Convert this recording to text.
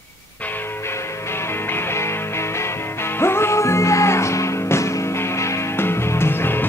Oh yeah.